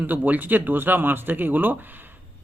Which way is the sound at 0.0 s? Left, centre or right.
Right.